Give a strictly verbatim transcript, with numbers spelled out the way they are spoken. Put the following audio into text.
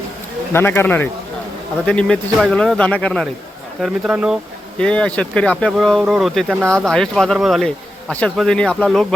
दाना करणार आहेत. आता त्यांनी मेथीची भाजी झालं, दाना करणार आहेत. तर मित्रांनो, हे शेतकरी आपल्याबरोबर होते, त्यांना आज हायेस्ट बाजारभाव झाले. अशाच पद्धतीने आपला लोक.